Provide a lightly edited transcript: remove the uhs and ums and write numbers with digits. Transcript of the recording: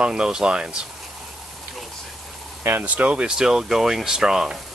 Along those lines. And the stove is still going strong.